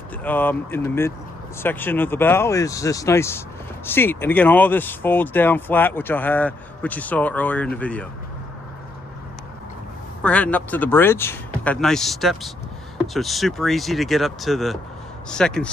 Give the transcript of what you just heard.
In the mid section of the bow is this nice seat. And again, all this folds down flat, which you saw earlier in the video. We're heading up to the bridge. Got nice steps, so it's super easy to get up to the second.